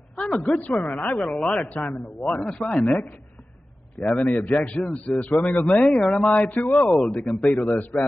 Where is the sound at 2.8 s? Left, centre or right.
Left.